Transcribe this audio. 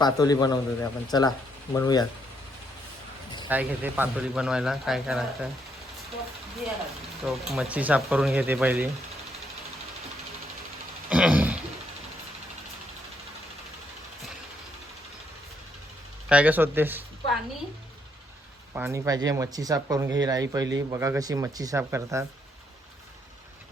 पातोली बनवत होते आपण. चला बनवूयात. काय घेते पातोली बनवायला? काय करायचं? तो मच्छी साफ करून घेते पहिली. काय काय शोधतेस? पाणी. पाणी पाहिजे. मच्छी साफ करून घेईल आई पहिली. बघा कशी मच्छी साफ करतात.